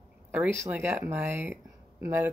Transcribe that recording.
I recently got my medical